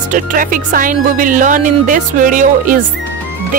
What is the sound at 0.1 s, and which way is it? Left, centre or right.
Speech, right.